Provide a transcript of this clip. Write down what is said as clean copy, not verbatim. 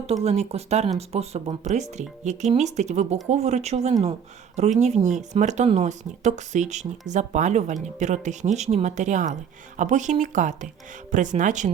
Виготовлений кустарним способом пристрій, який містить вибухову речовину, руйнівні, смертоносні, токсичні, запалювальні, піротехнічні матеріали або хімікати, призначений.